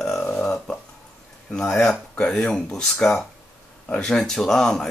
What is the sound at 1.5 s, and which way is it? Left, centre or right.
Speech, centre.